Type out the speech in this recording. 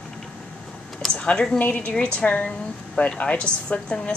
It's a 180-degree turn, but I just flip them this